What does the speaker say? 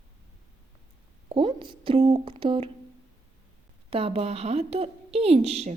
конструктор та багато інших.